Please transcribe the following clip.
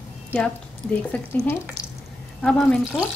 ये आप देख सकते हैं। अब हम इनको